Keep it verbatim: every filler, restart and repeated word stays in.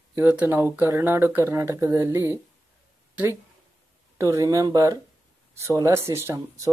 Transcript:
ಇವತ್ತು ನಾವು ಕರುನಾಡು ಕರ್ನಾಟಕದಲ್ಲಿ trick to remember solar system. So.